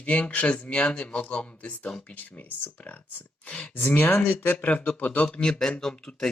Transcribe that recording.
Większe zmiany mogą wystąpić w miejscu pracy. Zmiany te prawdopodobnie będą tutaj